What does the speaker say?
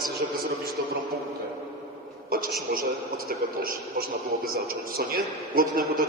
Żeby zrobić dobrą bułkę. Chociaż może od tego też można byłoby zacząć, co nie? Głodnemu dać.